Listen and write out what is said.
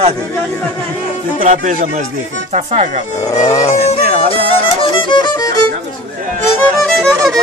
Τι τραπέζα μας δείχνει. Τα φάγαμε. Ναι, αλλά...